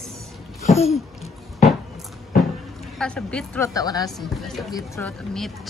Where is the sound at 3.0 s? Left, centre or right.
Centre.